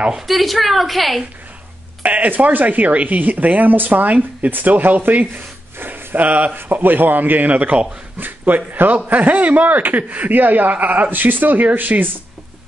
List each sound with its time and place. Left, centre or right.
0.3 s a woman's voice: centre
2.0 s a man's voice: right
5.2 s rub: right
6.1 s a man's voice: right